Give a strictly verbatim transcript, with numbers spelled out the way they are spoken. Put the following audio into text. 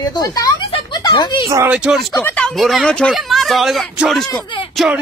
बताऊंगी, सब बताऊंगी। साले छोड़ इसको, बोल रहा हूँ ना, छोड़ साले को, छोड़ इसको, छोड़।